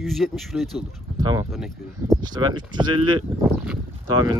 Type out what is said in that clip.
170 kilo eti olur. Tamam. Örnek veriyorum. İşte ben 350 tahmin.